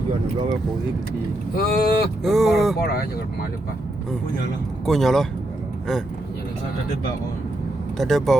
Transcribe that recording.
ကိညါလီၤ, တၢ်ဒဲးဘး